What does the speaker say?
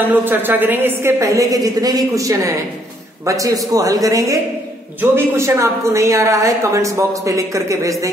हम लोग चर्चा करेंगे। इसके पहले के जितने भी क्वेश्चन हैं बच्चे उसको हल करेंगे। जो भी क्वेश्चन आपको नहीं आ रहा है कमेंट्स बॉक्स पे लिख करके भेज देंगे।